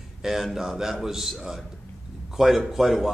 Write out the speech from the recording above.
And that was quite a while.